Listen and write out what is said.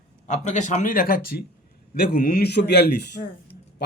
আপনাকে সামনেই দেখাচ্ছি, দেখুন 1942। হ্যাঁ।